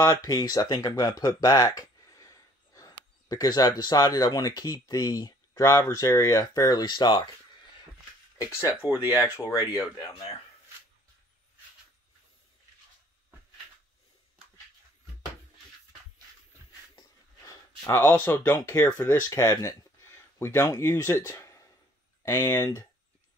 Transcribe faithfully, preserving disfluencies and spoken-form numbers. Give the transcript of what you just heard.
Piece I think I'm gonna put back because I've decided I wanna keep the driver's area fairly stock, except for the actual radio down there. I also don't care for this cabinet. We don't use it, and